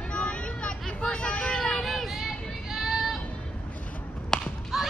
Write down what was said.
First and three, ladies.